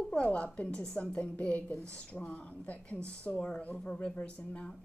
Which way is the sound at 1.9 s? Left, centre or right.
Centre.